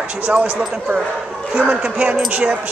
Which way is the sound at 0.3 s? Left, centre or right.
Right.